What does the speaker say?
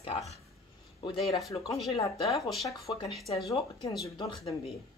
ودايره في le congélateur، و chaque fois كنحتاجو كنجبدو نخدم به.